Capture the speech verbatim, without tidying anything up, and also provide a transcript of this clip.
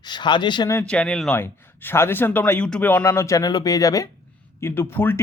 সাজেশনের চ্যানেল নয়। সাজেশন তোমরা ইউটিউবে অন্যান্য চ্যানেলও পেয়ে যাবে, কিন্তু ফুল।